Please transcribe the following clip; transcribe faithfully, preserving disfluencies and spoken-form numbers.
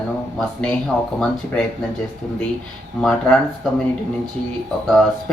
మా స్నేహ ఒక మంచి ప్రయత్నం చేస్తుంది. మా ట్రాన్స్ కమ్యూనిటీ నుంచి ఒక.